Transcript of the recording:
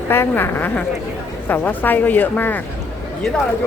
แป้งหนาค่ะ แต่ว่าไส้ก็เยอะมาก